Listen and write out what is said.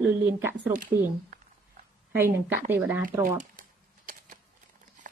លុយលានកាក់ស្រូបទាញ ហើយនឹងកាក់ទេវតាទ្រប។